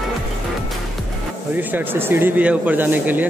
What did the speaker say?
और इस साइड से सीढ़ी भी है ऊपर जाने के लिए।